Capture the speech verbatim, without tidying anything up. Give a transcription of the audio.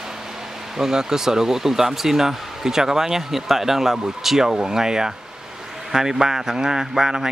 Vâng, cơ sở đồ gỗ Tùng Tám xin kính chào các bác nhé. Hiện tại đang là buổi chiều của ngày hai mươi ba tháng ba năm hai.